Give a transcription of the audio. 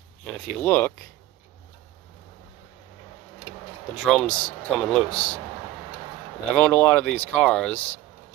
And if you look, the drum's coming loose. And I've owned a lot of these cars.